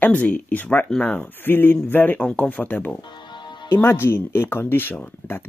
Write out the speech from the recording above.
Emzee is right now feeling very uncomfortable. Imagine a condition that